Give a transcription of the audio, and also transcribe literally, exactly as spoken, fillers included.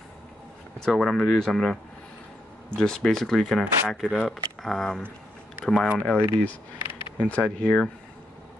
So what I'm gonna do is I'm gonna just basically gonna hack it up, um, put my own L E Ds inside here.